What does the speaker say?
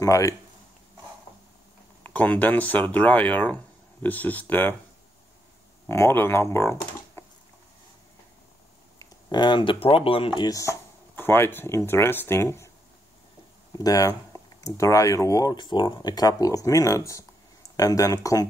My condenser dryer. This is the model number. And the problem is quite interesting. The dryer worked for a couple of minutes and then